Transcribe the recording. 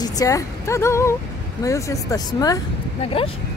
Widzicie? Tadu! My już jesteśmy. Nagrasz?